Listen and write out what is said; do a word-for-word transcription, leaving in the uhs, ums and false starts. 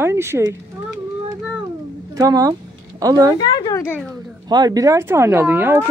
Aynı şey. Ama bunlardan oldu. Tamam. Alın. Dörder dörder oldu. Hayır, birer tane alın ya. O